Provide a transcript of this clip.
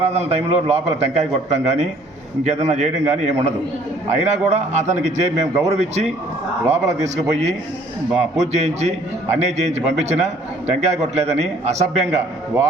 ఆరాధన టైంలో లోపల టెంకాయ కొట్టడం కానీ ఇంకేదైనా చేయడం కానీ ఏముండదు. అయినా కూడా అతనికి మేము గౌరవించి లోపల తీసుకుపోయి పూజ చేయించి అన్నీ చేయించి పంపించినా టెంకాయ కొట్టలేదని అసభ్యంగా.